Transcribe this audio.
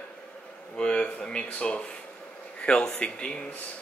With a mix of healthy greens.